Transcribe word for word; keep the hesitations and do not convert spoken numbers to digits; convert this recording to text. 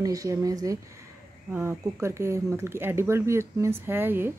Asia में इसे cook करके मतलब कि एडिबल भी मीन्स है ये।